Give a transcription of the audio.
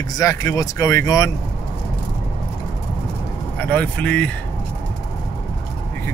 Exactly what's going on, and hopefully you can.